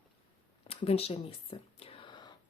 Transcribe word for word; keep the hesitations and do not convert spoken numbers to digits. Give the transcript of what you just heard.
в інше місце.